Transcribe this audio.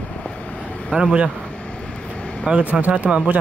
발 한번 보자. 발 상처 났더만 보자.